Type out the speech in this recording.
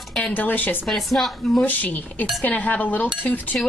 And delicious, but it's not mushy. It's going to have a little tooth to